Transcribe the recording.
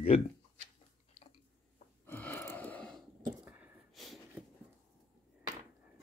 Good.